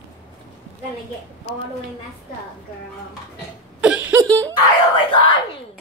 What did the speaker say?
Gonna get all the way messed up, girl. Oh my God!